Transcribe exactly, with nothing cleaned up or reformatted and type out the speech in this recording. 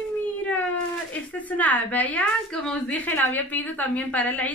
Mira, esta es una abaya, como os dije, la había pedido también para el.